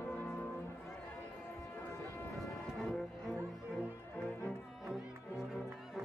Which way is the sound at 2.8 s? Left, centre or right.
Centre.